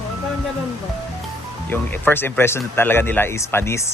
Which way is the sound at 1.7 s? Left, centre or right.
Centre.